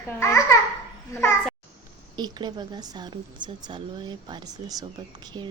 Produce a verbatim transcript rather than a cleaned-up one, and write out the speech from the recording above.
काय मला. इकडे बघा, सारूचं चालू आहे पार्सलसोबत खेळ.